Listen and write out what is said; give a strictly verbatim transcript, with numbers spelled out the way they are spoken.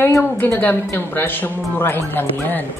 Yung ginagamit niyang brush, yung mumurahin lang yan.